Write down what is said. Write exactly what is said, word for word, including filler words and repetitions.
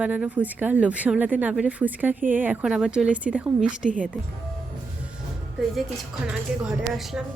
বানানো ফুচকা, লোভ সামলাতে না পেরে ফুচকা খেয়ে এখন আবার চলে এসেছি দেখো মিষ্টি খেতে। তো এই যে কিছুক্ষণ আগে ঘরে আসলাম।